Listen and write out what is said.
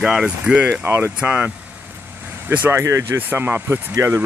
God is good all the time. This right here is just something I put together.